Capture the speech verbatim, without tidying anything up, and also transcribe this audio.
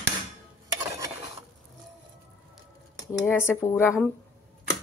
ये ऐसे पूरा हम।